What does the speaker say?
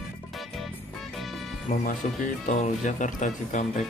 Memasuki tol Jakarta Cikampek.